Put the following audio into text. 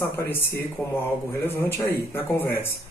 A aparecer como algo relevante aí na conversa.